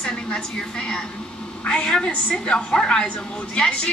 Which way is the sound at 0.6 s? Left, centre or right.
Left.